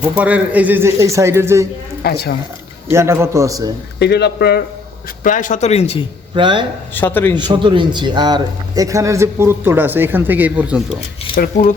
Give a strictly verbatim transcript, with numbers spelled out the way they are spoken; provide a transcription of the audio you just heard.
হোপারের এই যে যে এই সাইডের যে আচ্ছা ইয়াটা কত আছে? এটা হলো আপনার প্রায় সতেরো ইঞ্চি। প্রায় সতেরো ইঞ্চি। সতেরো ইঞ্চি। আর এখানের যে পুরুত্বটা আছে এখান থেকে এই পর্যন্ত, এর পুরো।